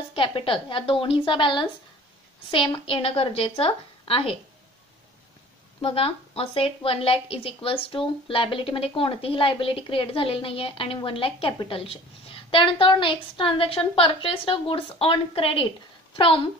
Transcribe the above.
Capital या दोन्हीचा balance same येणं गरजेचं आहे. बघा, asset 1 lakh is equals to लायबिलिटीमध्ये कोणतीही लायबिलिटी क्रिएट झालेली नाही आहे आणि 1 लॅक कॅपिटलचे. त्यानंतर next transaction, purchased goods on credit from.